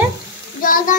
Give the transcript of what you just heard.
জল।